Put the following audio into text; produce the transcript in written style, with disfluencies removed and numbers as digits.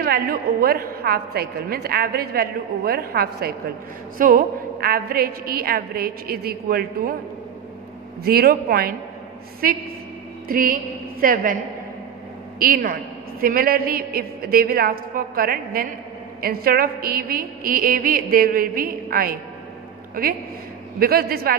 Value over half cycle means average value over half cycle. So average E average is equal to 0.637 E naught. Similarly, if they will ask for current, then instead of EV, EAV, there will be I. Okay, because this value